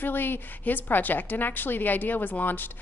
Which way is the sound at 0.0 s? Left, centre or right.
Left.